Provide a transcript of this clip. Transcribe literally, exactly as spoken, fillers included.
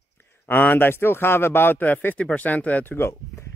And I still have about fifty percent to go.